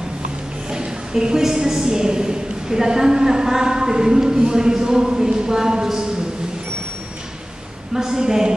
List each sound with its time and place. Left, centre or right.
0.7 s a woman's voice: centre
7.9 s a woman's voice: centre